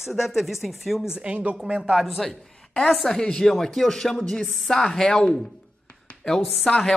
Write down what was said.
Você deve ter visto em filmes, em documentários aí. Essa região aqui eu chamo de Sahel. É o Sahel.